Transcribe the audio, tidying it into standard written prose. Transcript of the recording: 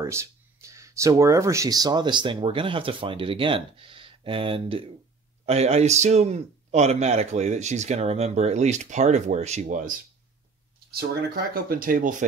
So wherever she saw this thing, we're going to have to find it again. And I assume automatically that she's going to remember at least part of where she was. So we're going to crack open table